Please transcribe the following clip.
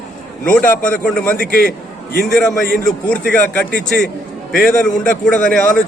111 మందికి ఇందిరమ్మ ఇండ్లు పూర్తిగా కట్టించి పేదలు ఉండకూడదనే ఆలోచన.